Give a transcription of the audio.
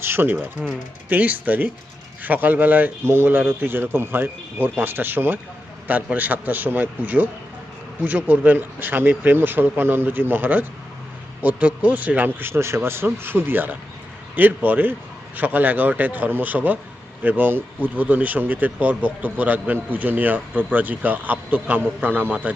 শনিবার 23 তারিখ সকালবেলায় মঙ্গল আরতি যেরকম হয় ভোর 5টার সময়, তারপরে 7টার সময় পুজো করবেন স্বামী প্রেম স্বরূপানন্দজি মহারাজ, অধ্যক্ষ শ্রী রামকৃষ্ণ সেবাশ্রম সুদিয়ারা। এরপরে সকাল 11টায় ধর্মসভা এবং উদ্বোধনী সঙ্গীতের পর বক্তব্য রাখবেন পূজনীয়া প্রব্রাজিকা আপ্তকামপ্রাণা মাতাজি।